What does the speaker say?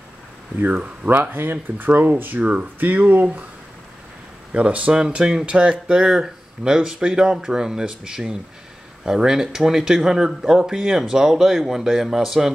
Your right hand controls your fuel. Got a Suntoon tach there. No speedometer on this machine. I ran it 2,200 RPMs all day one day, and my son